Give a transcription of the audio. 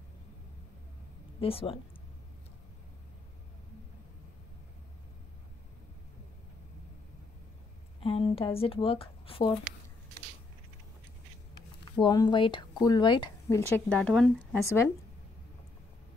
This one. And does it work for warm white, cool white? We'll check that one as well.